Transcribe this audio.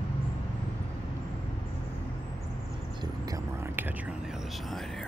See if we can come around and catch her on the other side here.